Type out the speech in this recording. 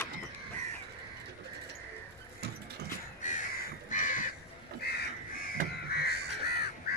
(no speech)